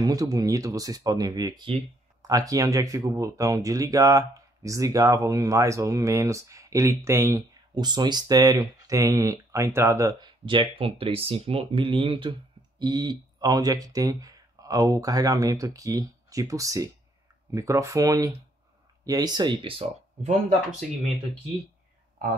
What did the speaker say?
Muito bonito, vocês podem ver aqui. Aqui é onde é que fica o botão de ligar, desligar, volume mais, volume menos. Ele tem o som estéreo, tem a entrada jack .35 mm e onde é que tem o carregamento aqui tipo C. O microfone. E é isso aí, pessoal. Vamos dar prosseguimento aqui.